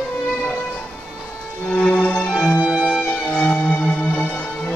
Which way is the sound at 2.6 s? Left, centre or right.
Centre.